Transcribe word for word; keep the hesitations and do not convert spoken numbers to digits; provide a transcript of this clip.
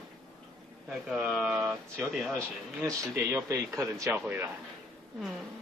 那个九点二十，因为十点又被客人叫回来。嗯。